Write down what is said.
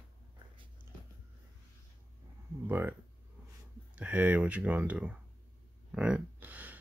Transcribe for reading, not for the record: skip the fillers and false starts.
But hey, what you gonna do, right?